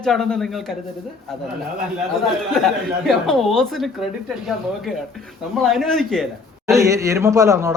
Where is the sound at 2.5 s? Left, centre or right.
Centre.